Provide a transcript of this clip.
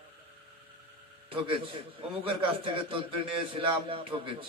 ঠকেছি, অমুকের কাছ থেকে তদবির নিয়েছিলাম, ঠকেছি।